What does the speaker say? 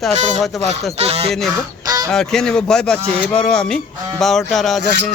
তারপর হয়তো আস্তে আস্তে খেয়ে নেব, আর খেয়ে নেবো, ভয় পাচ্ছি। এবারও আমি 12টা রাজহাঁসের।